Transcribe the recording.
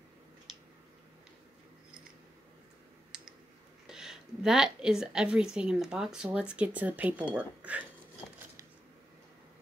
That is everything in the box, so let's get to the paperwork.